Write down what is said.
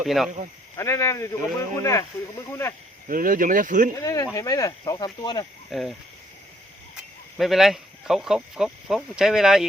พี่น้อง อันนั้นนะอยู่กับมือคุณนะอยู่กับมือคุณนะ เร็วๆเดี๋ยวมันจะฟื้น นี่เห็นไหมน่ะสองสามตัวน่ะ เออ ไม่เป็นไรเขาใช้เวลาอีก